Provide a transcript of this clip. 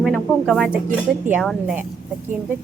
แม่น้องภูมิก็ว่าจะกินก๋วยเตี๋ยวนั่นแหละ จะกินก๋วย